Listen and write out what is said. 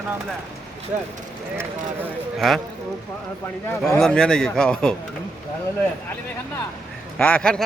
হ্যাঁ, রমজান মিয়া নাকি খাও? হ্যাঁ, খান।